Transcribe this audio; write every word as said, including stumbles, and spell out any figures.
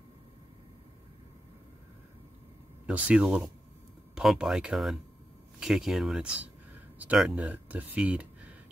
You'll see the little pump icon kick in when it's starting to, to feed.